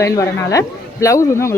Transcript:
Line வரனால blouse வந்து உங்களுக்கு.